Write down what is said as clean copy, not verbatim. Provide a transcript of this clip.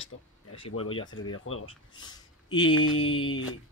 Esto, a ver si vuelvo yo a hacer videojuegos. Y.